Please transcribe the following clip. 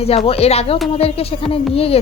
যাব। এর আগেও তোমাদেরকে সেখানে নিয়ে গেছি।